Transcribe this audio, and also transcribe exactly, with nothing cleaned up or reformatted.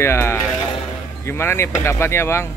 Ya. Gimana nih pendapatnya, Bang?